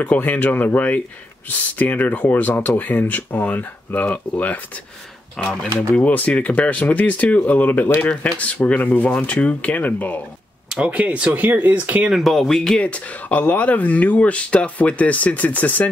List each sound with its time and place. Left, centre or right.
0.0 s speech: left
5.4 s speech: centre
5.8 s speech: left
10.8 s speech: right
11.4 s speech: right
12.2 s speech: centre
12.8 s speech: left